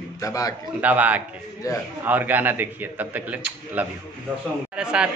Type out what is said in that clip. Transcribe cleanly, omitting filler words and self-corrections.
दबा के। दबा के। और गाना देखिए, तब तक ले लव you. हमारे साथ।